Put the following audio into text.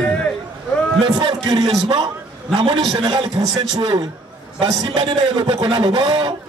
Mais fort curieusement, namoni général Christian Tshiwewe basimbani na ye loboko na loboko.